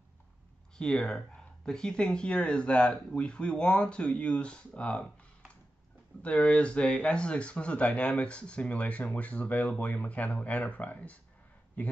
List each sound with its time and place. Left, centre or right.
0.7 s speech: centre
6.2 s speech: left